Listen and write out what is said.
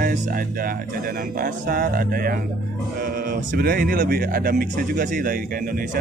Ada jajanan pasar, ada yang sebenarnya ini lebih ada mixnya juga sih dari ke Indonesia.